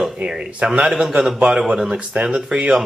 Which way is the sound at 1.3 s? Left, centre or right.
Centre.